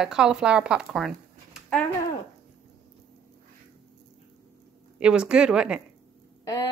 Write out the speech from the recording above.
Cauliflower popcorn? I don't know. It was good, wasn't it?